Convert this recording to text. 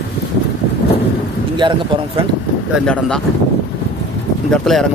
இங்கே இறங்க போகிறோம் ஃப்ரெண்ட். இந்த இடம் தான், இந்த இடத்துல இறங்க.